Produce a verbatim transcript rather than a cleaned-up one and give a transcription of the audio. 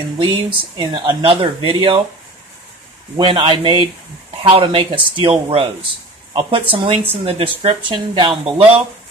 And leaves in another video when I made how to make a steel rose. I'll put some links in the description down below.